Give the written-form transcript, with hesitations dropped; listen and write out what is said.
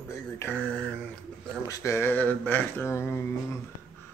Big return, thermostat, bathroom.